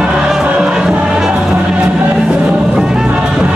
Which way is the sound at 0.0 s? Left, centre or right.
Centre.